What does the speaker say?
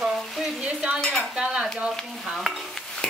桂皮、香叶、干辣椒、冰糖。